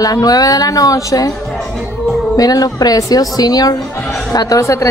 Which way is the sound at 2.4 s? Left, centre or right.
Left.